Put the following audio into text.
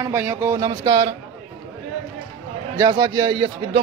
भाइयों को नमस्कार। जैसा कि ये सफीदों।